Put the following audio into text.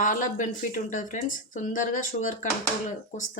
చాలా బెనిఫిట్ ఉంటుంది ఫ్రెండ్స్. తొందరగా షుగర్ కంట్రోల్కి వస్తుంది.